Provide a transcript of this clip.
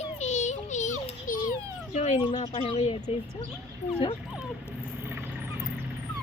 જો, એની મા પાસે વૈયા જઈશ. જો જો.